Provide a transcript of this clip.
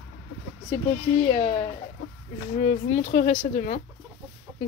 C'est Poppy, je vous montrerai ça demain.